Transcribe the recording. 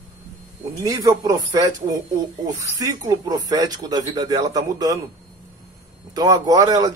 O nível profético, o ciclo profético da vida dela está mudando. Então agora ela